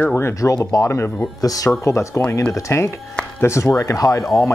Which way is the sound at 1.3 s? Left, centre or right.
Left.